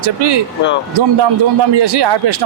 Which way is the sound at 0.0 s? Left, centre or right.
Right.